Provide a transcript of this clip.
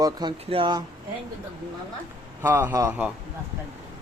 খাঙ্খিরা। হ্যাঁ হ্যাঁ হ্যাঁ।